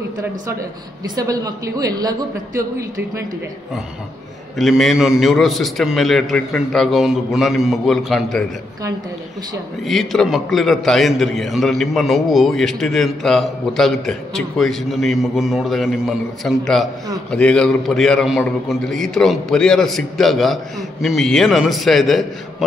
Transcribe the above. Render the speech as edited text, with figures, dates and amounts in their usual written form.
ಈ ಥರ ಡಿಸೇಬಲ್ ಮಕ್ಕಳಿಗೂ ಎಲ್ಲರಿಗೂ ಪ್ರತಿಯೊಬ್ಬರಿಗೂ ಇಲ್ಲಿ ಟ್ರೀಟ್ಮೆಂಟ್ ಇದೆ. ಹಾಂ ಹಾಂ ಇಲ್ಲಿ main neuro system ಮೇಲೆ ಟ್ರೀಟ್ಮೆಂಟ್ ಆಗೋ ಒಂದು ಗುಣ ನಿಮ್ಮ ಮಗುವಲ್ಲಿ ಕಾಣ್ತಾ ಇದೆ. ಕಾಣ್ತಾ ಇದೆ, ಖುಷಿ ಆಗುತ್ತೆ. ಈ ಥರ ಮಕ್ಕಳಿರೋ ತಾಯಂದಿರಿಗೆ ಅಂದರೆ ನಿಮ್ಮ ನೋವು ಎಷ್ಟಿದೆ ಅಂತ ಗೊತ್ತಾಗುತ್ತೆ. ಚಿಕ್ಕ ವಯಸ್ಸಿಂದ ಈ ಮಗುನ ನೋಡಿದಾಗ ನಿಮ್ಮ ಸಂಕಟ ಅದು ಹೇಗಾದರೂ ಪರಿಹಾರ ಮಾಡಬೇಕು ಅಂತೇಳಿ ಈ ಥರ ಒಂದು ಪರಿಹಾರ ಸಿಕ್ಕಿದಾಗ ನಿಮ್ಗೆ ಏನು ಅನ್ನಿಸ್ತಾ ಇದೆ?